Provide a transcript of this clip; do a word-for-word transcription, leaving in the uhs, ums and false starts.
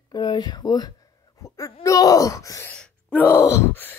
Alright, what? No! No!